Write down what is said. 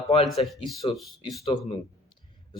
Пальцях і стогнув.